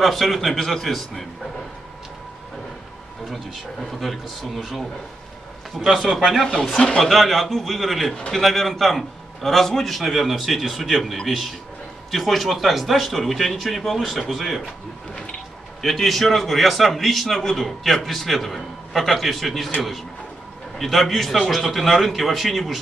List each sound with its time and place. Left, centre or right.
0.0 s a man's voice: centre
3.3 s a man's voice: centre
20.7 s a man's voice: centre